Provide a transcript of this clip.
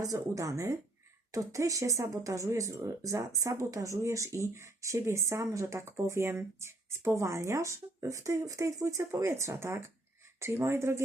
Udany, to ty się sabotażujesz i siebie sam, że tak powiem, spowalniasz w tej dwójce powietrza, tak? Czyli, moje drogie,